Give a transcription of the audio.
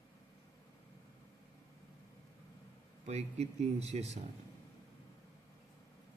पैकी 360.